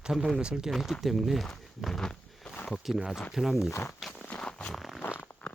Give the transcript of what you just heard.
탐방로 설계를 했기 때문에 걷기는 아주 편합니다.